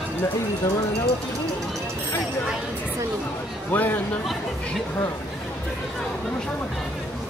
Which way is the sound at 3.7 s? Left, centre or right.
Left.